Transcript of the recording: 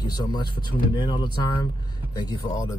Thank you so much for tuning in all the time. Thank you for all the